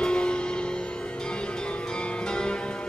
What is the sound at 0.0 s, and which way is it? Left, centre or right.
Music, centre.